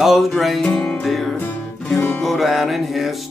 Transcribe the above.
Reindeer, you go down in history.